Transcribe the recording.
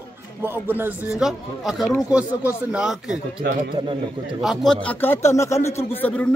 Organizinga akaruru kose kose nake akatana, kandi turi gusabira.